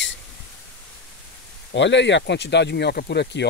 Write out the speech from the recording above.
Olha aí a quantidade de minhoca por aqui, ó.